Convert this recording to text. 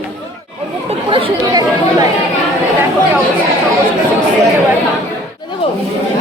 ওর মুখটা পুরো শুকিয়ে গেছে, দেখো কি অবস্থা, সব বসে বসে। দেবো।